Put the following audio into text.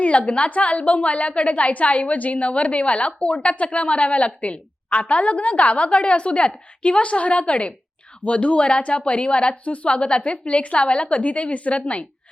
लग्नाच्या अल्बमवाल्याकडे जायच्या ऐवजी नवरदेवाला कोर्टात चकरा माराव्या लागतील. आता लग्न गावाकडे असू द्यात किंवा शहराकडे, वधूवराच्या परिवारात सुस्वागताचे फ्लेक्स लावायला कधी ते विसरत नाही.